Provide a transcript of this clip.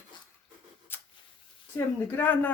Ciemny granat.